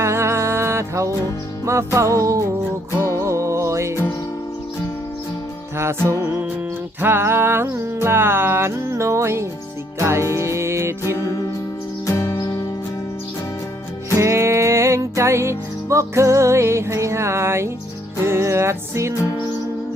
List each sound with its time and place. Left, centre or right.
0.0 s music: right
5.7 s music: right
12.0 s music: left
14.2 s music: right